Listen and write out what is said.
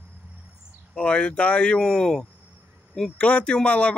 Ó, ele dá aí um canto e uma